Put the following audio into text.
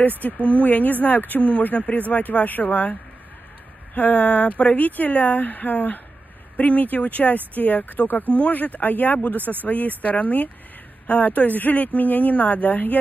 К уму. Я не знаю, к чему можно призвать вашего правителя. Примите участие кто как может, а я буду со своей стороны. То есть жалеть меня не надо. Я